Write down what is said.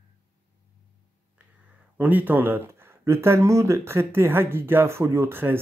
On lit en note. Le Talmud traité Hagiga, folio 13,